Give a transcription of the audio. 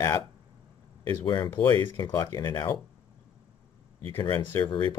App is where employees can clock in and out. You can run server reports.